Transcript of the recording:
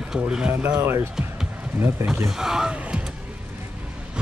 $49. No, thank you.